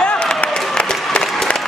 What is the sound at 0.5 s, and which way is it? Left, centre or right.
Applause, centre.